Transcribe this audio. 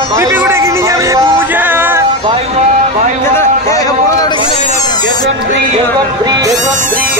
ବିବି ଗୋଟେ ଘିନି ଯାବେ ପୂଜା। Buy one, get one free, get one free, get one free.